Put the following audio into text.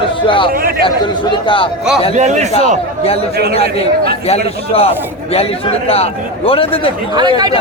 4100 টাকা, 4200, 4200 আগে, 4200, 4200 টাকা। ওরে দেখি।